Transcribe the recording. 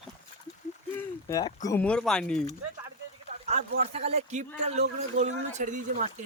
এক কোমর পানি। আর বর্ষাকালে কিপটা লোকরা গরুগুলো ছেড়ে দিয়েছে মাঠে।